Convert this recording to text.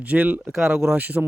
Gel कारागृहाशी.